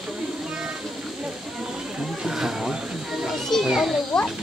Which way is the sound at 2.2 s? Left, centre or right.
Centre.